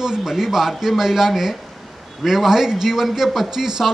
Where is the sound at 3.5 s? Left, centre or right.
Centre.